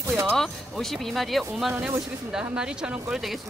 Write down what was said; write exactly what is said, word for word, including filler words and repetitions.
고요. 오십이 마리에 오만 원에 모시고 있습니다. 한 마리 천 원꼴 되겠습니다.